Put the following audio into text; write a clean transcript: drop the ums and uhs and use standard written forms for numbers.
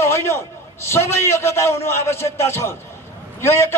होइन, सबै एकता हुनु आवश्यकता छ। यो।